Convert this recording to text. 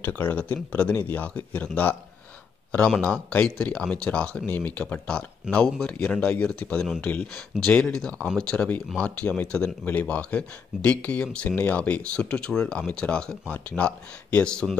கழகத்தின் பிரதிநிதியாக இருந்தார். ரமணா கைத்தறி அமைச்சராக நியமிக்கப்பட்டார். நவம்பர் 2011 ஜெயலலிதா அமைச்சரவை மாற்றியமைத்ததன் விளைவாக DKM சின்னையாவை சுற்றுச்சூழல் அமைச்சராக மாற்றினார். எஸ்.